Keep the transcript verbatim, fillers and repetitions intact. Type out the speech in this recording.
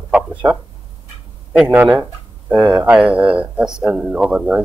Publisher. هنا S N.